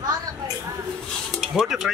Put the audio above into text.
బోటి ఫ్రై.